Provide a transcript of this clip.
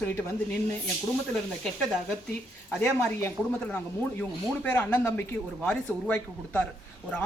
சொல்லிட்டு வந்து நின்று என் குடும்பத்தில் இருந்த கெட்டதை அகற்றி, அதே மாதிரி என் குடும்பத்தில் நாங்கள் இவங்க 3 பேரும் அண்ணன் தம்பிக்கு ஒரு வாரிசு உருவாக்கி கொடுத்தாரு. ஒரு.